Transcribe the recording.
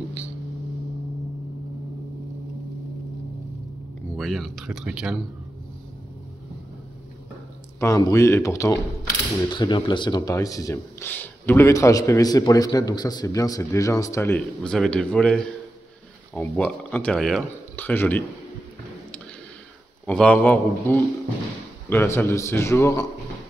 Vous voyez, un très très calme. Pas un bruit et pourtant on est très bien placé dans Paris 6e. Double vitrage PVC pour les fenêtres, donc ça c'est bien, c'est déjà installé. Vous avez des volets en bois intérieur, très joli. On va avoir au bout de la salle de séjour.